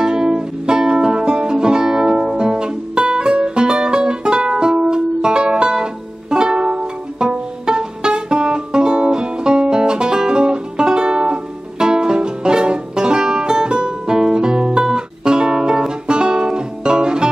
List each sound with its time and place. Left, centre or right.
0.0 s music: centre